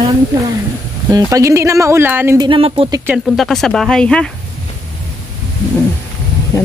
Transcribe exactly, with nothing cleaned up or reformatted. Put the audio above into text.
Maraming salamat. Mm, pag hindi na maulan, hindi na maputik dyan, punta ka sa bahay, ha? Mm.